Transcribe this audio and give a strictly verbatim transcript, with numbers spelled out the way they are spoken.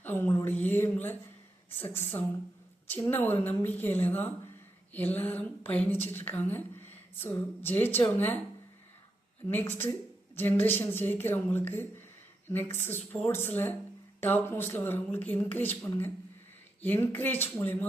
அவங்களோட எய்மில் சக்ஸஸ் ஆகணும். சின்ன ஒரு நம்பிக்கையில் தான் எல்லாரும் பயணிச்சிட்ருக்காங்க. ஸோ ஜெயித்தவங்க நெக்ஸ்ட்டு ஜென்ரேஷன் ஜெயிக்கிறவங்களுக்கு, நெக்ஸ்ட் ஸ்போர்ட்ஸில் டாப் மோஸ்ட்டில் வரவங்களுக்கு என்கரேஜ் பண்ணுங்கள். என்கரேஜ் மூலிமா.